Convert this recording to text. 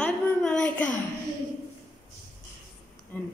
Bye bye, Malaika. And.